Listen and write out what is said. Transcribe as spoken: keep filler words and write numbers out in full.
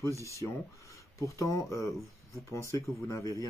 Position. Pourtant, euh, vous pensez que vous n'avez rien.